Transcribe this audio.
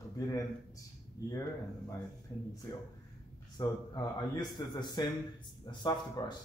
Obedient ear and my painting seal. So I used the same soft brush.